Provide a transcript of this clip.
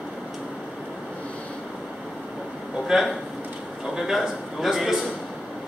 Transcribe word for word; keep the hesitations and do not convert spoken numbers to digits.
Okay? Okay, guys? Yes, Okay. Yes, sir.